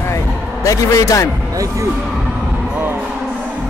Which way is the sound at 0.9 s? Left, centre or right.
Left.